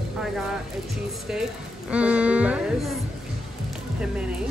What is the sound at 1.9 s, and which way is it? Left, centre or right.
A woman's voice, centre.